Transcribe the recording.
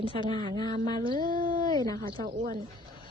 สง่างามมาเลยนะคะ เจ้าอ้วน